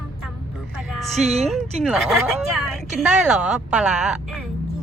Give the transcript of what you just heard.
ตำปูปลาร้า จริงจริงเหรอ ใช่ กินได้เหรอปลาร้า อืม。